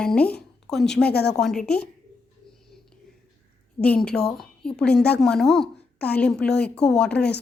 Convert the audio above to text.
అండి, కొంచెమే కదా క్వాంటిటీ. దీంట్లో ఇప్పుడు ఇందాక మనం తాలింపులో ఎక్కువ వాటర్.